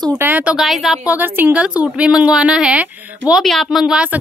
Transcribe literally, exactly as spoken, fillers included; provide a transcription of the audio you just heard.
Suit है। तो guys आपको अगर सिंगल सूट भी मंगवाना है वो भी आप मंगवा सकते।